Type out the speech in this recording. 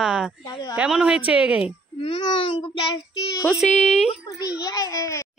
কেমন হয়েছে? খুব টেস্টি। খুশি? খুশি।